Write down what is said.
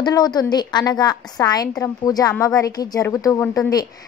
మొదలవుతుంది. అనగా సాయంత్రం పూజ అమ్మవారికి జరుగుతూ ఉంటుంది.